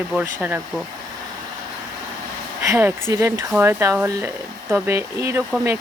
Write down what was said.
ভরসা রাখবো। হ্যাঁ, অ্যাক্সিডেন্ট হয় তাহলে, তবে এইরকম।